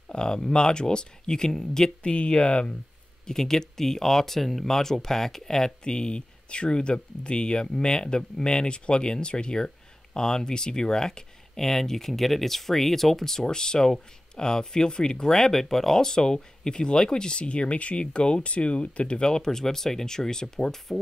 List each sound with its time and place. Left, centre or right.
0.1 s speech: centre
2.1 s speech: left
3.3 s speech: centre